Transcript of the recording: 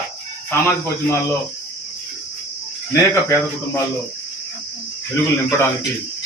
సామాజిక ఉద్యమాల్లో అనేక పేద కుటుంబాల్లో వెలుగులు నింపడానికి.